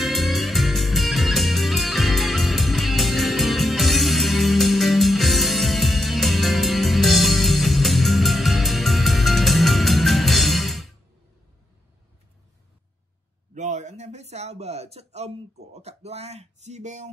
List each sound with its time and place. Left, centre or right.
0.0 s music: centre
13.6 s a sound: right
15.7 s speech: right